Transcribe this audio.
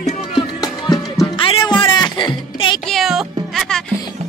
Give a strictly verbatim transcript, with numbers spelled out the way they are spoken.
I didn't want to. Thank you.